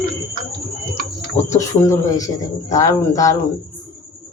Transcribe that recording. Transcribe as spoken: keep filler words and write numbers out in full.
কত সুন্দর হয়েছে দেখো, দারুণ দারুণ।